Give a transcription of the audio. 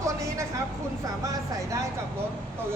ตัวนี้นะครับคุณสามารถใส่ได้กับรถโตโย